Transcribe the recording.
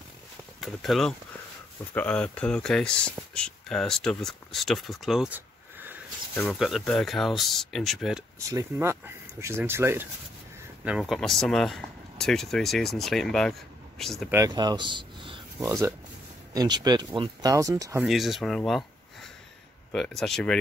For the pillow, we've got a pillowcase stuffed with clothes. Then we've got the Berghaus Intrepid sleeping mat, which is insulated. And then we've got my summer 2 to 3 season sleeping bag, which is the Berghaus, what is it, Intrepid 1000. Haven't used this one in a while, but it's actually really